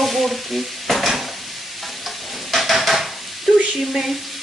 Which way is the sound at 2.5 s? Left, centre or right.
Centre.